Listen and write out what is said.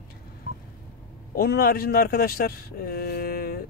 Onun haricinde arkadaşlar.